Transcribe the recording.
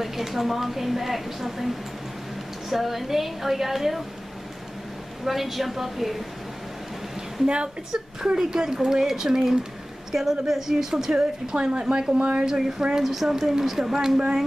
In case my mom came back or something. So, and then all you gotta do, run and jump up here. Now, it's a pretty good glitch. I mean, it's got a little bit useful to it if you're playing like Michael Myers or your friends or something. You just go bang bang.